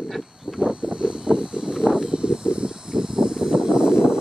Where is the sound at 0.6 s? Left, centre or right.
Right.